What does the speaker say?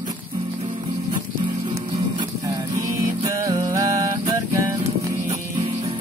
Hari telah berganti.